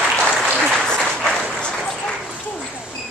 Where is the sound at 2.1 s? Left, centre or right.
Centre.